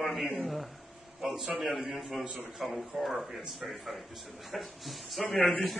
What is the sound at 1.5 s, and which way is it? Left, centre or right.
A man's voice, centre.